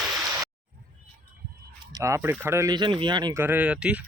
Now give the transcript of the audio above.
આપણી ખડેલી છે ને વિયાણી ઘરે હતી.